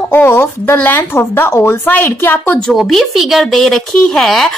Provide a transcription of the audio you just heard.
Of the length of the all side, कि आपको जो भी फिगर दे रखी है।